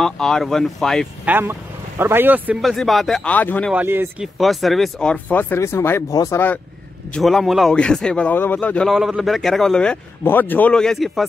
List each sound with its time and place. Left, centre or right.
0.0 s a man's voice: centre
3.7 s a man's voice: centre